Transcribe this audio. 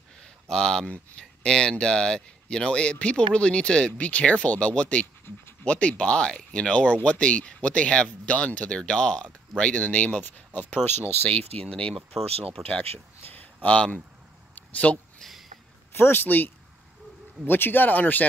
You know, people really need to be careful about what they buy, you know, or what they have done to their dog, right? In the name of personal safety, in the name of personal protection. So firstly, what you got to understand